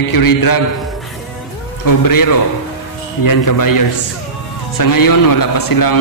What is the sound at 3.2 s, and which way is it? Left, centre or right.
A man's voice, left.